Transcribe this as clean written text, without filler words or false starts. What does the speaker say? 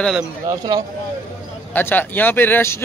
आप सुनाओ। अच्छा, यहाँ पे रश।